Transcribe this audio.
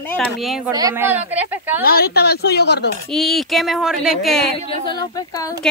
También, gordo Melo. ¿No querías pescado? No, ahorita va el suyo, gordo. Y qué mejor de que... ¿Quién son los pescados?